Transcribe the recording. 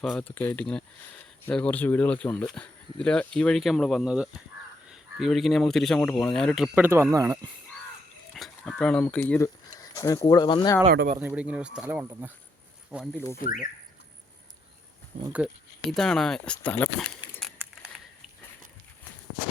ഭാഗത്തൊക്കെ ആയിട്ടിങ്ങനെ ഇവിടെ കുറച്ച് വീടുകളൊക്കെ ഉണ്ട്. ഇതിൽ ഈ വഴിക്ക് നമ്മൾ വന്നത്. ഈ വഴിക്ക് ഇനി നമുക്ക് തിരിച്ചങ്ങോട്ട് പോകണം. ഞാനൊരു ട്രിപ്പ് എടുത്ത് വന്നതാണ്. അപ്പോഴാണ് നമുക്ക് ഈ ഒരു കൂടെ വന്ന ആളാട്ടോ പറഞ്ഞു ഇവിടെ ഇങ്ങനെ ഒരു സ്ഥലമുണ്ടെന്ന്. വണ്ടി ലോക്ക് ചെയ്തില്ല. നമുക്ക് ഇതാണ് ആ സ്ഥലം.